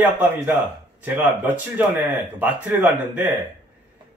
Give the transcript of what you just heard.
아빠입니다. 제가 며칠 전에 마트를 갔는데